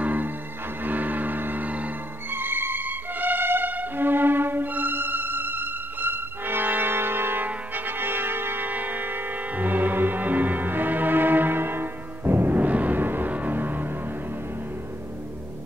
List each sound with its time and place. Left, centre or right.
0.0 s music: right
2.3 s music: right
7.4 s brass instrument: right
12.5 s music: right